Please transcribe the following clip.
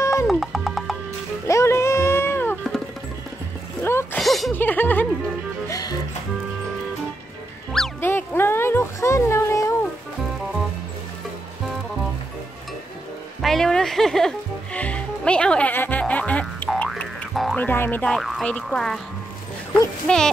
น เร็วๆ ลุกขึ้นยืน เด็กน้อยลุกขึ้นเร็วๆ ไปเร็วๆ ไม่เอาแอะแอะแอะแอะ ไม่ได้ไม่ได้ไปดีกว่า อุ้ยแม่